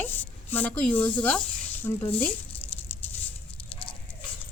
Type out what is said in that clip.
మనకు యూజ్గా ఉంటుంది.